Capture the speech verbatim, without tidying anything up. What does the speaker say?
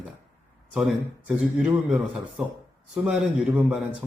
저는 제주 유류분 변호사로서 수많은 유류분 반환.